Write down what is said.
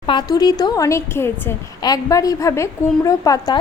পাতুরি তো অনেক খেয়েছেন, একবার এইভাবে কুমড়ো পাতা।